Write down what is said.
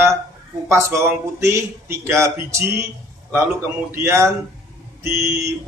Kupas bawang putih 3 biji, lalu kemudian di.